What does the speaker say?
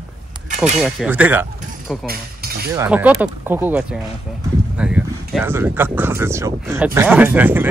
ここが違う。腕が。ここが。腕はね。こことここが違いますね。何が？何それ、顎関節症。いや、違います。何？